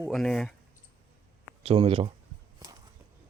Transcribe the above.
અને જો મિત્રો.